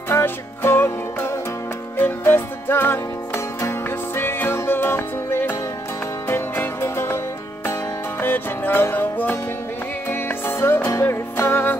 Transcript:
I should call you up, invest the time. You see you belong to me, and ease my mind. Imagine how the world can be so very fine.